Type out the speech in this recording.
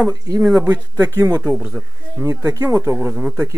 Именно быть таким вот образом. Не таким вот образом, а таким.